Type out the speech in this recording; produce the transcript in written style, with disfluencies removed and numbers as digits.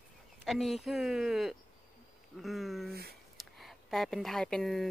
อันนี้คือ แปลเป็นไทยเป็น